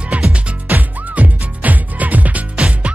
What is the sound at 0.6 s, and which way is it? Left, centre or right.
Music, right.